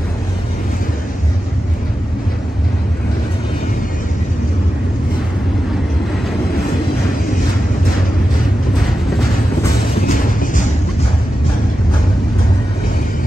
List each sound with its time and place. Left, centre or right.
10.0 s music: left